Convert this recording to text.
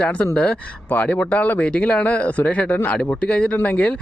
Chance ഉണ്ട്. അപ്പോൾ അടി പൊട്ടാനുള്ള വെയിറ്റിങ്ങിലാണ് സുരേഷ് ഏട്ടൻ. അടി പൊട്ടി കഴിഞ്ഞിട്ടുണ്ടെങ്കിൽ.